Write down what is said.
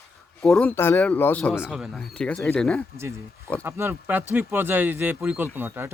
করুন, তাহলে লস হবে না। হবে না। ঠিক আছে, এইটাই না? জি জি। আপনার প্রাথমিক পর্যায়ে যে পরিকল্পনাটা, এটা।